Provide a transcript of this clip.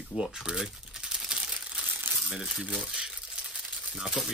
Watch, really. Military watch. Now I've got